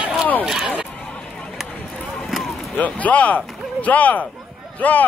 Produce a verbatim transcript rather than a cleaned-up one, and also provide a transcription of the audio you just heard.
Oh. Yep. Drive. Drive. Drive.